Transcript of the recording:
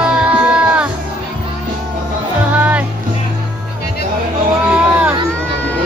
So high. Wow.